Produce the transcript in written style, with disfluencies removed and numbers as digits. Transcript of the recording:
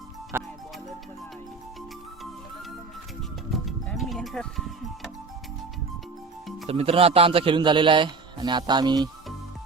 तर मित्रांनो, आता आमचा खेळून झालेला आहे आणि आता आम्ही.